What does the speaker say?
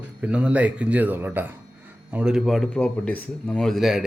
പിന്നെ ഒന്ന് ലൈക്കും ചെയ്തോളൂ കേട്ടോ. നമ്മുടെ ഒരുപാട് പ്രോപ്പർട്ടീസ് നമ്മൾ ഇതിൽ ആഡ്.